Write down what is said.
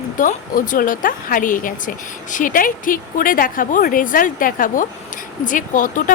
একদম উজ্জ্বলতা হারিয়ে গেছে। সেটাই ঠিক করে দেখাবো, রেজাল্ট দেখাবো যে কতটা।